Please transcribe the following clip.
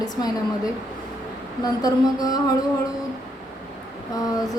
2.5 महिन्यामध्ये. नंतर मग हळूहळू.